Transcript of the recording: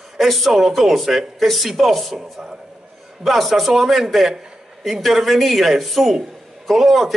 E sono cose che si possono fare. Basta solamente intervenire su coloro che